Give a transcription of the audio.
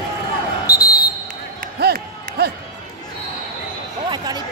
Hey, hey. Oh, I thought he.